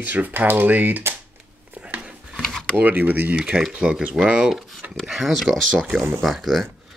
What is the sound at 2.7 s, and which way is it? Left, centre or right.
Speech, right.